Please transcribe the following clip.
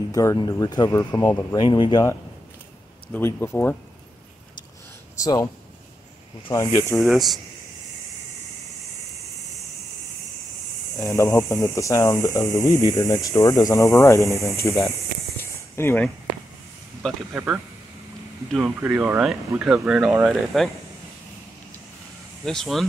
Garden to recover from all the rain we got the week before. So we'll try and get through this. And I'm hoping that the sound of the weedeater next door doesn't override anything too bad. Anyway, bucket pepper, doing pretty alright, recovering alright, I think. This one